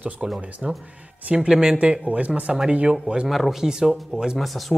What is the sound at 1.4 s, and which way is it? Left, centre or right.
Speech, centre.